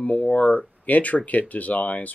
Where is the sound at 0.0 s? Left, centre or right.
Left.